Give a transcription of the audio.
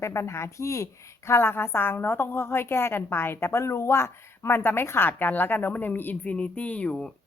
เป็นปัญหาที่คาราคาซังเนาะต้องค่อยๆแก้กันไป แต่เปิ้ลรู้ว่ามันจะไม่ขาดกันแล้วกันเนาะมันยังมี infinity อยู่